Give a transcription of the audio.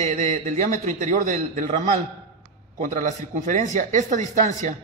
Del diámetro interior del ramal contra la circunferencia, esta distancia.